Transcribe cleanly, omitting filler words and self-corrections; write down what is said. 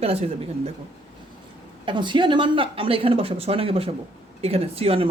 Plus হয়ে যাবে এখানে। দেখো, এখন সি ওয়ানের মান না আমরা এখানে বসাবো, 6 নংয়ে বসাবো। এখানে সি ওয়ানের।